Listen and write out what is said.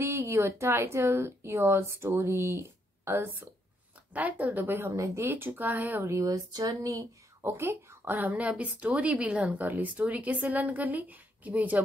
Your title, your story also. Title तो भाई हमने दे चुका है, reverse journey, okay. और हमने अभी स्टोरी भी लर्न कर ली। स्टोरी कैसे लर्न कर ली कि भाई जब